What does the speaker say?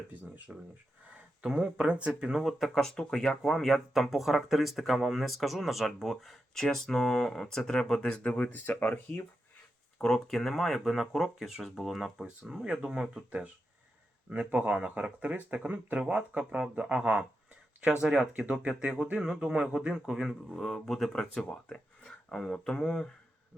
Пізніше, верніше. Тому, в принципі, ну от така штука, як вам. Я там по характеристикам вам не скажу, на жаль, бо, чесно, це треба десь дивитися архів. Коробки немає, якби на коробці щось було написано. Ну, я думаю, тут теж непогана характеристика. Ну, 3 ватка, правда. Ага. Час зарядки до 5 годин. Ну, думаю, годинку він буде працювати. От, тому.